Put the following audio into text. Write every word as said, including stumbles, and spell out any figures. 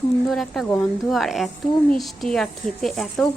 সুন্দর একটা গন্ধ আর এত মিষ্টি আর খেতে এত।